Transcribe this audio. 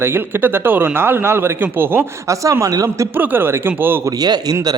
ரயில் கிட்டத்தட்ட ஒரு 4 நாள் வரைக்கும் போகும். அசாம் மாநிலம் திப்ருகர் வரைக்கும் போகக்கூடிய இந்த